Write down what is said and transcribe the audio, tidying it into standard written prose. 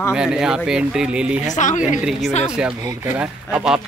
मैंने यहाँ पे एंट्री ले ली है, एंट्री की वजह से अब भोग लगा है। अब आप।